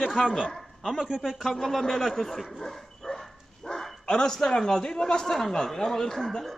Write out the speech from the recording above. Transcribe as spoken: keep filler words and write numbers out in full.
Kangal. Ama köpek kangalla bir alakası yok. Anası da kangal değil, babası da kangal değil ama ırkında.